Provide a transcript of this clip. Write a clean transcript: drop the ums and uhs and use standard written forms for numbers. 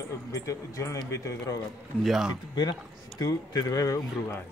Yo no le invito droga. Ya. Si tú, mira, si tú te bebes un Brugal.